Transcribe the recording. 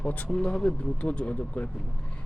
পছন্দ হবে দ্রুত যোগাযোগ করে ফেলুন।